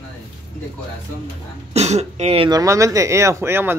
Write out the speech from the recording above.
De corazón, ¿verdad? Normalmente ella fue.